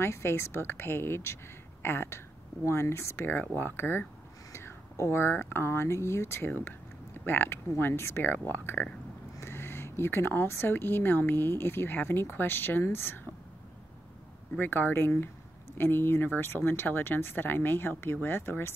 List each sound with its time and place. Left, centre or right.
0.0 s a woman's voice: left
3.3 s speech: left
14.5 s speech: left